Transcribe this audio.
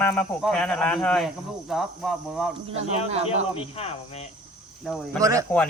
มาผูกแขนให้หลานเฮ้ย แม่กับลูกดอก ว่าบ่เว้า เที่ยวบ่มีข่าวบ่แม่ โดย มันอยู่ในครัว